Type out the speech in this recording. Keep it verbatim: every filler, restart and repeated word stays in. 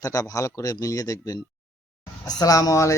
কথাটা ভালো করে মিলিয়ে দেখবেন। আসসালামু আলাইকুম।